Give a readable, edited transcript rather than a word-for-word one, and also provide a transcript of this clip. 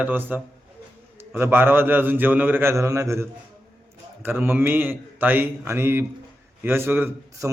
8 वाजता. आता 12 वाजले, अजून जेवण वगैरे काय झालं नाही घरात, कारण मम्मी, ताई आणि यश वगैरे.